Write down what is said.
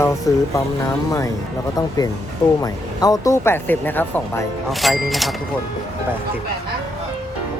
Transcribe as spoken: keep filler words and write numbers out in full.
เราซื้อปั๊มน้ำใหม่ เราก็ต้องเปลี่ยนตู้ใหม่ เอาตู้ แปดสิบ นะครับสองใบ เอาไซส์นี้นะครับทุกคน แปดสิบ